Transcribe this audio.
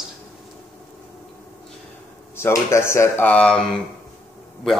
So with that said, we